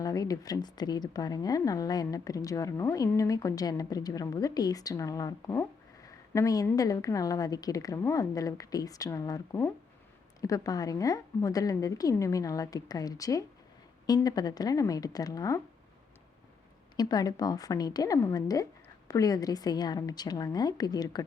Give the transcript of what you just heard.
நல்லாவே டிஃப்ரென்ஸ் தெரியுது பாருங்கள். நல்லா எண்ணெய் பிரிஞ்சு வரணும். இன்னுமே கொஞ்சம் எண்ணெய் பிரிஞ்சு வரும்போது டேஸ்ட்டு நல்லாயிருக்கும். நம்ம எந்த அளவுக்கு நல்லா வதக்கி எடுக்கிறோமோ அந்த அளவுக்கு டேஸ்ட்டு நல்லாயிருக்கும். இப்போ பாருங்கள், முதல்ல இருந்ததுக்கு இன்னுமே நல்லா திக்காயிருச்சு. இந்த பதத்தில் நம்ம எடுத்துடலாம். இப்போ அடுப்பை ஆஃப் பண்ணிவிட்டு நம்ம வந்து புளியோதரை செய்ய ஆரம்பிச்சிடலாங்க. இப்போ இது இருக்கட்டும்.